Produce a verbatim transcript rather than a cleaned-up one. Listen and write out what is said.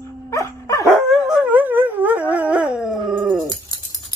(no speech)